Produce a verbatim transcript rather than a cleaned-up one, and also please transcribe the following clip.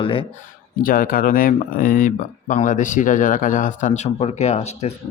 যার কারণে এই বাংলাদেশিরা যারা কাজাখস্তান সম্পর্কে আসতে।